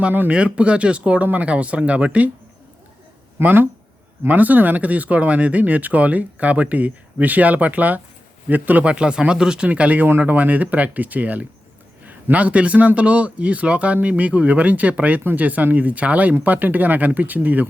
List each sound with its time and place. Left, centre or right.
0.3 s speech: right
3.4 s speech: right
8.8 s speech: right
9.6 s speech: right